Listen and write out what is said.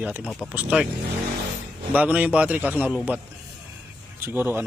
Natin mapapustart. Bago na yung battery kaso nalubat. Siguro ano.